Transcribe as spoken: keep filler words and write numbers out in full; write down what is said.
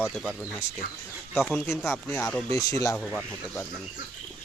খাওয়াতে পারবেন হাঁসকে, তখন কিন্তু আপনি আরও বেশি লাভবান হতে পারবেন।